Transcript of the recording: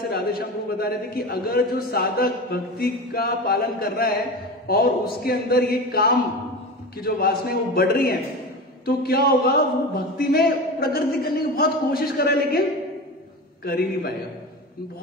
राधेश्याम प्रभु बता रहे थे कि अगर जो साधक भक्ति का पालन कर रहा है और उसके अंदर ये काम की जो वासनाएं वो बढ़ रही हैं, तो क्या होगा, वो भक्ति में प्रगति करने की बहुत कोशिश कर रहा है लेकिन कर ही नहीं पाएगा।